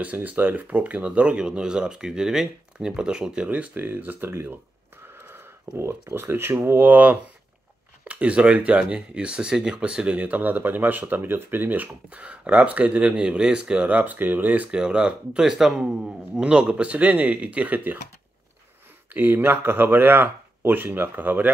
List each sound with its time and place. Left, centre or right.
0.0 s speech: right
5.0 s a sound: right
5.8 s speech: right
19.1 s speech: right